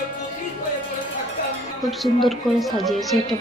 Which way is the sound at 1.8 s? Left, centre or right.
Centre.